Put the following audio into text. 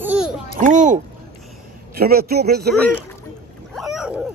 Ku? Që me tu prej Serbi.